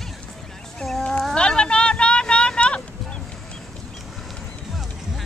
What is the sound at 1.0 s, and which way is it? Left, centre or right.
Vehicle, centre.